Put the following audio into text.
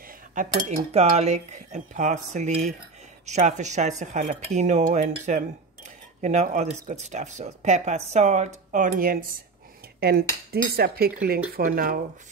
I put in garlic and parsley, scharfe Scheiße jalapeno, and you know, all this good stuff. So pepper, salt, onions, and these are pickling for now.